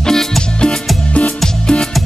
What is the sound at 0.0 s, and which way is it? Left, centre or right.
Music, centre.